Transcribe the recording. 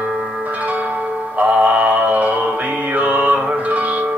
I'll be yours.